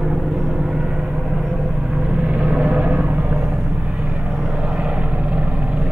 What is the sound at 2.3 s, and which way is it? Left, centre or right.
Vehicle, centre.